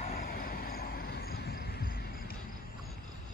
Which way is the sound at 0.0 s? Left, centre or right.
Left.